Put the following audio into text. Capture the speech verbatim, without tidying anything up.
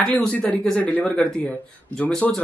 उसी तरीके से डिलीवर करती है जो मैं सोच रहा।